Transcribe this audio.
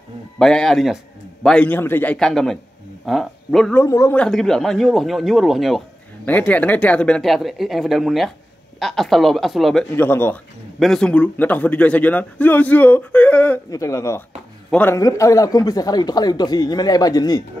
Bàyyi ay Adi Niass, bàyyi ñi xam ne tey ji ay kàngam lañ. Ah, loolu moo yàq dëkk bi daal. Maanaam ñi warul wax ñoo, ñi warul wax ñooy wax. Da ngay théâtre benn théâtre infidèle mu neex, ah, astaloobe astaloobe, ñu jox la nga wax. Benn sumbulu nga tax fa di jooy sa jooy naan so so, ñu teg la nga wax. Ba pare nag lépp avec la complicité xale yu dof yi, ñu mel ni ay bàjjen ñii.